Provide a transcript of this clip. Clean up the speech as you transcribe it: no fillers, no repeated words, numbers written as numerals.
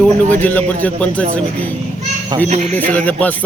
निवडणूक जिल्हा परिषद, पंचायत समिती ही निवडणूक सगळ्या 5.